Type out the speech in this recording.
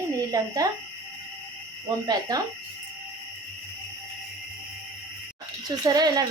నీళ్ళంతా వంపేద్దాం. చూసారా, ఇలా.